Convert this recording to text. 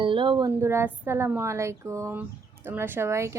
Hello বন্ধুরা, আসসালামু আলাইকুম। তোমরা সবাই।